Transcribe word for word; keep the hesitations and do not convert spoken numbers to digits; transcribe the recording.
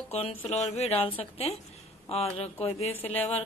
Cornflour भी डाल सकते हैं और कोई भी फ्लेवर।